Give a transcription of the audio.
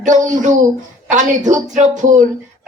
ডমরু, কানে ধূত্র ফুল।